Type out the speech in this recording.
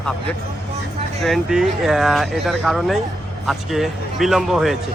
Update. ট্রেনটি এটার কারণেই আজকে বিলম্ব হয়েছে।